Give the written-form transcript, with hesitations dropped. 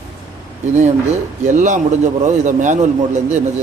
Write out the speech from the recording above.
இது வந்து எல்லாம் முடிஞ்ச பிறகு இதை மேனுவல் மோட்லேருந்து என்ன?